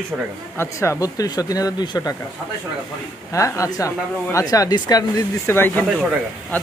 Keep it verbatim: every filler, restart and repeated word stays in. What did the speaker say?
টাকা। আচ্ছা, বত্রিশশো, তিন হাজার দুইশো টাকা। সাতাইশশো টাকা, সরি। হ্যাঁ, আচ্ছা আচ্ছা, ডিসকাউন্ট দিচ্ছে ভাই কিন্তু। টাকা।